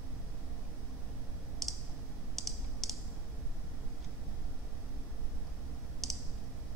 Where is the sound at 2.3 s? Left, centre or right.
Centre.